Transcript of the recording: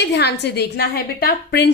ध्यान से देखना है बेटा, प्रिंट।